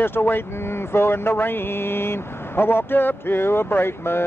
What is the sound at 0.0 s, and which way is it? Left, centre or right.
Speech, left.